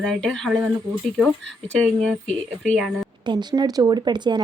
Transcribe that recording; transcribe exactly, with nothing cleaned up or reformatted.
ആയിട്ട് അവളെ വന്ന് കൂട്ടിക്കോ, ഉച്ച കഴിഞ്ഞ് ഫ്രീ ആണ്. ടെൻഷൻ അടിച്ച് ഓടിപ്പടിച്ച് ഞാൻ.